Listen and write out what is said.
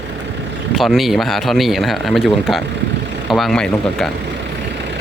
ท่อนนี้มาหาท่อนนี้นะฮะให้มันอยู่กลางๆเอาวางไม้ลงกลางๆ